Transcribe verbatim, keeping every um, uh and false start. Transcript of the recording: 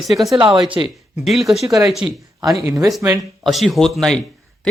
पैसे कसे लावायचे, डील कशी करायची आणि इन्व्हेस्टमेंट अशी होत नाही. ते.